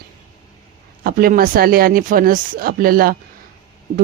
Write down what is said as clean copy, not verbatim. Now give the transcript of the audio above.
आपले मसाले आणि फणस आपल्याला.